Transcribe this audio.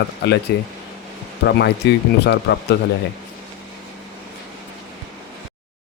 आल्याचे माहितीनुसार प्राप्त झाले आहे.